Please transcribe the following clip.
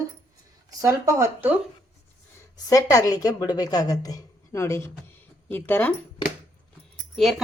ಸ್ವಲ್ಪ ಹೊತ್ತು ಸೆಟ್ ಆಗಲಿಕ್ಕೆ ಬಿಡಬೇಕಾಗತ್ತೆ. ನೋಡಿ, ಈ ಥರ ಏರ್.